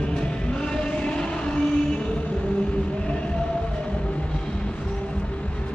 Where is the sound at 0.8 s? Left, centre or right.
Left.